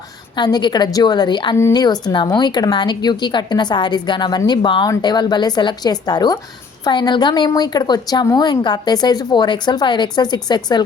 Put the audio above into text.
అందుకే ఇక్కడ జ్యువెలరీ అన్నీ చూస్తున్నాము. ఇక్కడ మ్యానిక్యూకి కట్టిన శారీస్ కానీ అవన్నీ బాగుంటాయి, వాళ్ళు భలే సెలెక్ట్ చేస్తారు. ఫైనల్గా మేము ఇక్కడికి వచ్చాము. ఇంకా అత్తయ్య size 4XL, 5XL, 6XL.